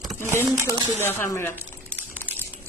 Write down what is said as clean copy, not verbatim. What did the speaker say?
And then show to the camera.